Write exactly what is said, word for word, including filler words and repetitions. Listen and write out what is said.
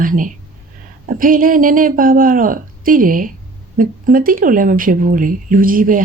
နှစ်အဖေလည်းနည်းနည်းပါးပါးတော့သိတယ်မသိလို့လည်းမဖြစ်ဘူးလေလူကြီးပဲ။